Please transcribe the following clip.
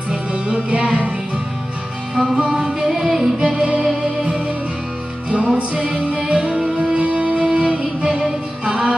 Take a look at me. Come on, baby. Don't say maybe. I